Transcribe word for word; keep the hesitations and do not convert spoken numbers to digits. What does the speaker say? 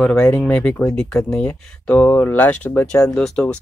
और वायरिंग में भी कोई दिक्कत नहीं है। तो लास्ट बचा दोस्तों उस।